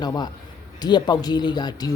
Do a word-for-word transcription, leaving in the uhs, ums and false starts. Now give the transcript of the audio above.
တော့မှဒီရဲ့ပေါက်ကြီးလေးကဒီ